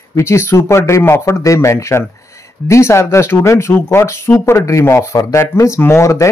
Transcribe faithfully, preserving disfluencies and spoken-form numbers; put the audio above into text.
which is super dream offer they mention. These are the students who got super dream offer, that means more than.